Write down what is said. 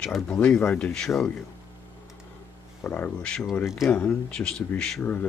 I believe I did show you, but I will show it again just to be sure.